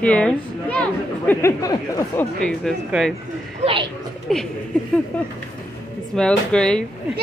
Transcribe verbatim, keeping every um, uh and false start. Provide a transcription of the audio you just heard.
Here? Yeah. Oh, Jesus Christ. Great. It smells great.